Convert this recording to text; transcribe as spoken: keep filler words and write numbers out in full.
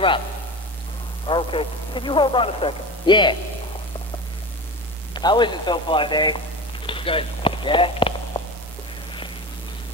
Up. Okay. Can you hold on a second? Yeah. How is it so far, Dave? Good. Yeah?